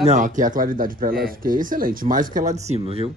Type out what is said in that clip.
Não, aqui a claridade pra ela acho que é excelente, mais do que lá de cima, viu?